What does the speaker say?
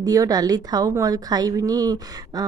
ଦିଅ, ଡାଲି ଥାଉ, ମୁଁ ଆଉ ଖାଇବିନି।